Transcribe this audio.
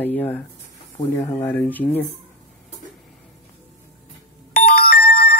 Aí a folha laranjinha.